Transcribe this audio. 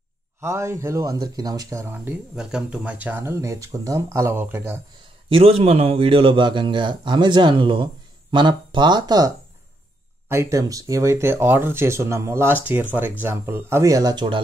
Hi hello అందరికీ నమస్కారం అండి. Welcome to my channel నేర్చుకుందాం అలవోకగా. ఈరోజు మనం వీడియోలో భాగంగా అమెజాన్లో మన పాత ఐటమ్స్ ఏవైతే ఆర్డర్ చేస్తున్నామో last year for example, అవి ఎలా చూడాలి.